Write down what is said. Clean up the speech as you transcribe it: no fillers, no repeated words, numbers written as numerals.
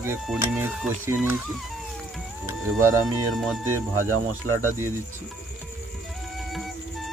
20 minute কষিয়ে নিয়েছি। তো এবার আমি এর মধ্যে ভাজা মশলাটা দিয়ে দিচ্ছি।